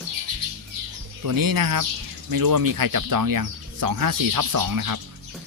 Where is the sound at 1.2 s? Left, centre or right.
Right.